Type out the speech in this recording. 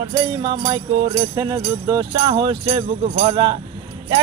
যেই মামাই করেছেন যুদ্ধ সাহসে বুক ভরা।